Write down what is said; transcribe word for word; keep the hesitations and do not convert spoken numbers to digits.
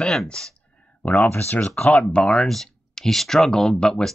Fence. When officers caught Barnes, he struggled but was